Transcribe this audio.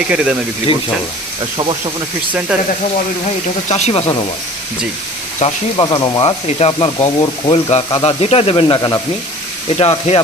পাইকারি দামে বিক্রি করছেন। সবার স্বপ্ন ফিশ সেন্টার। দেখাবো আবির ভাই, এটা হচ্ছে চাষি বাঁচানো মাছ। জি, চাষি বাঁচানো মাছ। এটা আপনার গোবর, খোল, কাদা যেটা দেবেন না কেন আপনি, এটা খেয়ে।